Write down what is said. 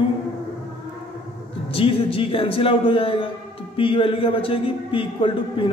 तो जी से जी cancel out हो जाएगा, तो पी की वैल्यू क्या बचेगी, P equal to P।